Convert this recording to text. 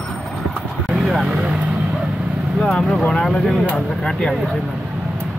यो हालेर ल हाम्रो घोडालाई चाहिँ हालेर काटिहाल्दैछ।